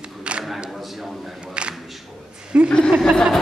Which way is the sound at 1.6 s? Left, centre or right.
Centre.